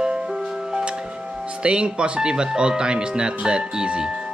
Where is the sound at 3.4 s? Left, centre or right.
Right.